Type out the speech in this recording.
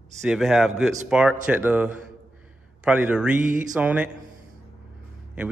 See if it have good spark. Check probably the reeds on it. And